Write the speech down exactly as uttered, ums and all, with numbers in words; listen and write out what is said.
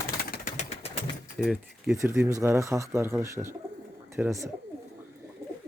Evet, getirdiğimiz kara kalktı arkadaşlar. Terasa.